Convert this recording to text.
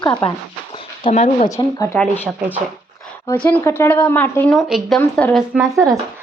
પાન તમારું વજન ઘટાડી શકે છે. વજન ઘટાડવા માટેનો એકદમ સરસમાં સરસ.